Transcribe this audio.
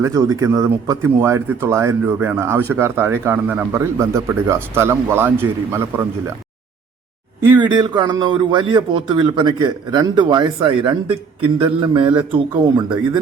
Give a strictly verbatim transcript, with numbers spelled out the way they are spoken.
വില ചോദിക്കുന്നത് മുപ്പത്തി മൂവായിരത്തി തൊള്ളായിരം രൂപയാണ്. ആവശ്യക്കാർ താഴെ കാണുന്ന നമ്പറിൽ ബന്ധപ്പെടുക. സ്ഥലം വളാഞ്ചേരി, മലപ്പുറം ജില്ല. ഈ വീഡിയോയിൽ കാണുന്ന ഒരു വലിയ പോത്ത് വിൽപ്പനയ്ക്ക്. രണ്ട് വയസ്സായി, രണ്ട് കിൻഡലിന് മേലെ തൂക്കവുമുണ്ട്. ഇതിന്.